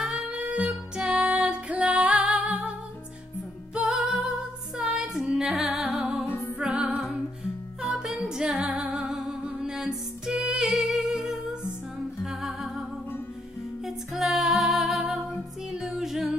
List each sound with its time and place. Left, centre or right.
0.4 s music: right
3.7 s music: centre
8.7 s music: centre
13.8 s music: centre